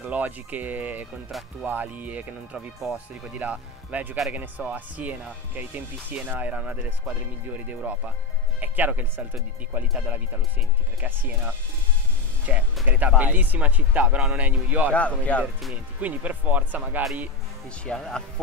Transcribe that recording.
Logiche contrattuali e che non trovi posto di qua di là, vai a giocare, che ne so, a Siena, che ai tempi Siena era una delle squadre migliori d'Europa. È chiaro che il salto di qualità della vita lo senti, perché a Siena, cioè, per carità, Vai. Bellissima città, però non è New York come Chiaro, chiaro. divertimenti. Quindi per forza magari Dici, a